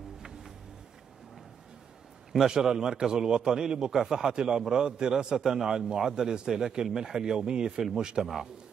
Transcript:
نشر المركز الوطني لمكافحة الأمراض دراسة عن معدل استهلاك الملح اليومي في المجتمع.